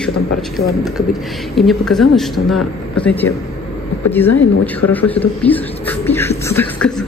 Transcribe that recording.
Еще там парочки, ладно, так и быть. И мне показалось, что она, знаете, по дизайну очень хорошо сюда впишется, так сказать.